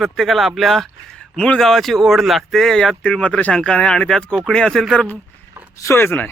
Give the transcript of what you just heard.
प्रत्येकाला आपल्या मूळ गावाची ओढ लागते, यात तीळ मात्र शंका नाही. आणि त्यात कोकणी असेल तर सोयच नाही.